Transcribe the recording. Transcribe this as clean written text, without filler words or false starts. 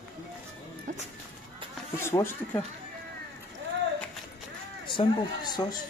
What? The swastika. Symbol,